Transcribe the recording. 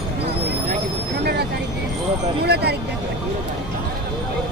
2వ తారీఖు, 3వ తారీఖు.